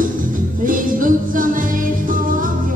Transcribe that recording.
These boots are made for walking.